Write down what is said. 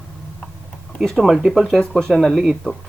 ಇಷ್ಟು multiple choice ಕ್ವಶನಲ್ಲಿ ಇತ್ತು.